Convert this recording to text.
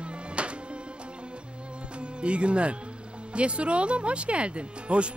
İyi günler. Cesur oğlum, hoş geldin. Hoş.